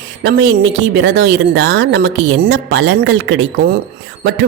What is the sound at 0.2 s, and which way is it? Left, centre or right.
Speech, right.